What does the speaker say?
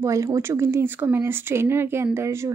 Boil हो चुकी थी। इसको मैंने स्ट्रेनर के अंदर जो